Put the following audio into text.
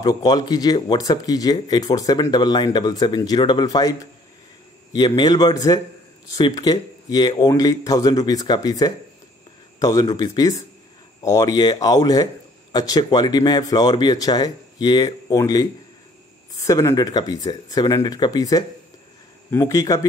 लोग कॉल कीजिए, व्हाट्सअप कीजिए 8479977055। ये मेल बर्ड्स है स्विफ्ट के, ये ओनली 1000 रुपीज़ का पीस है, 1000 रुपीज़ पीस। और ये आउल है, अच्छे क्वालिटी में है, फ्लावर भी अच्छा है, ये ओनली 700 का पीस है, 700 का पीस है। मुकी का।